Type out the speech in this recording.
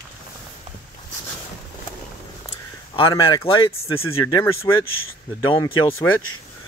Automatic lights. This is your dimmer switch, the dome kill switch.